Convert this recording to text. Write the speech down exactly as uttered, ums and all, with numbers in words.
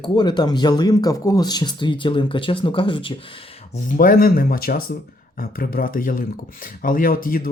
Декори, там ялинка, в кого ще стоїть ялинка, чесно кажучи, в мене нема часу прибрати ялинку. Але я от їду.